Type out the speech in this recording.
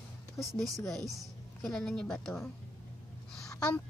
Who's this, guys? Kilala niyo ba to? Ang